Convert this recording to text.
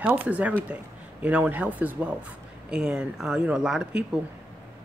Health is everything, and health is wealth. And, a lot of people